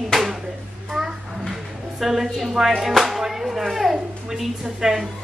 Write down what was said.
So let's invite everybody that we need to thank.